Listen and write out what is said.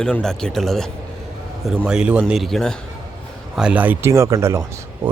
ഉണ്ടാക്കിയിട്ടുള്ളത്. ഒരു മയിൽ വന്നിരിക്കണ ആ ലൈറ്റിംഗ് ഒക്കെ ഉണ്ടല്ലോ.